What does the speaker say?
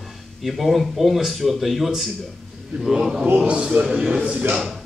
Ибо он полностью отдает себя. Ибо он полностью отдает себя.